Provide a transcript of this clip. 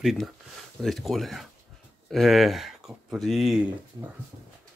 Pridna. Zdaj takole, ja. Ko pridna.